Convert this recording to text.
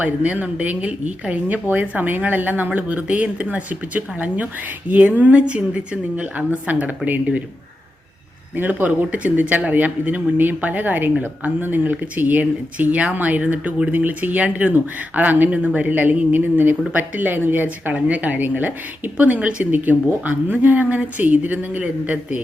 വരുന്നതെന്നുണ്ടെങ്കിൽ ഈ കഴിഞ്ഞു പോയ സമയങ്ങളെല്ലാം നമ്മൾ വെറുതെ എന്തിനു നശിപ്പിച്ച് കളഞ്ഞു എന്ന് ചിന്തിച്ച് നിങ്ങൾ അന്ന് സങ്കടപ്പെടേണ്ടി വരും. നിങ്ങൾ പുറകോട്ട് ചിന്തിച്ചാൽ അറിയാം, ഇതിനു മുന്നേയും പല കാര്യങ്ങളും അന്ന് നിങ്ങൾക്ക് ചെയ്യാമായിരുന്നിട്ട് കൂടി നിങ്ങൾ ചെയ്യാണ്ടിരുന്നു. അത് അങ്ങനെയൊന്നും വരില്ല, അല്ലെങ്കിൽ ഇങ്ങനെ ഇതിനെ കൊണ്ട് പറ്റില്ല എന്ന് വിചാരിച്ച് കളഞ്ഞ കാര്യങ്ങൾ ഇപ്പോൾ നിങ്ങൾ ചിന്തിക്കുമ്പോൾ അന്ന് ഞാൻ അങ്ങനെ ചെയ്തിരുന്നെങ്കിൽ എന്റെ.